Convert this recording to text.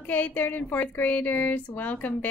Okay, third and fourth graders, welcome back.